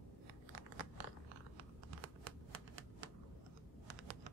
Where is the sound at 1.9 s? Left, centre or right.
Right.